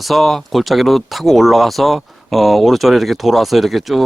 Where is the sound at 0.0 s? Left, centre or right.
Centre.